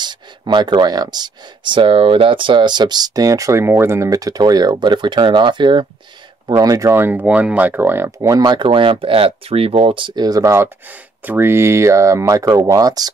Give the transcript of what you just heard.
microamps. So that's substantially more than the Mitutoyo. But if we turn it off here, we're only drawing 1 microamp. 1 microamp at 3 volts is about 3 microwatts.